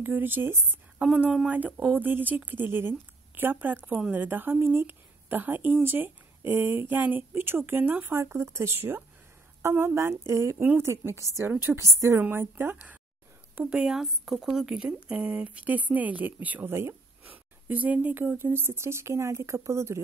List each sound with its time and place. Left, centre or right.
0.0 s speech: right
1.0 s speech: centre
1.5 s a woman's voice: right
11.7 s speech: centre
12.2 s speech: right
13.8 s speech: centre; by 16.6 s right
16.6 s speech: right
17.2 s speech: right